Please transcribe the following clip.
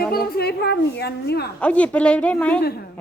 ก็ต้องซื้อให้พ่ออีกอันนี่หว่า เอาหยิบไปเลยได้ไหม